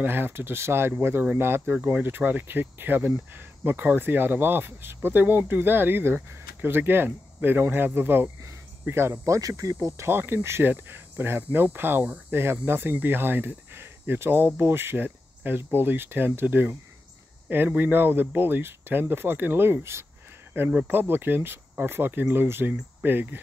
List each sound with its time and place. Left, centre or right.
0.0 s speech: right
9.3 s speech: right